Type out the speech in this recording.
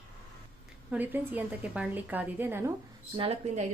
ನೋಡಿ ಫ್ರೆಂಡ್ಸ್, ಈ ಹಂತಕ್ಕೆ ಬಾಣಲಿ ಕಾದಿದೆ. ನಾನು 4ರಿಂದ 5.